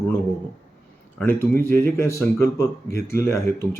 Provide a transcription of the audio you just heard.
पूर्ण व्हावं आणि तुम्ही जे जे काही संकल्प घेतलेले आहेत तुमच्या.